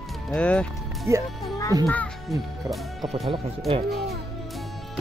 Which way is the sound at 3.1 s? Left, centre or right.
Right.